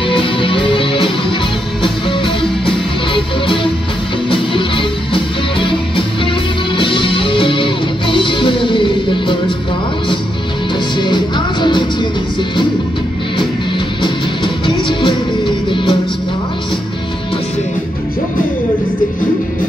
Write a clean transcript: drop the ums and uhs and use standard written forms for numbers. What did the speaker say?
Is gravy the first prize? I say, I don't is the key. Is gravy the first prize? I say, your mayor is the key.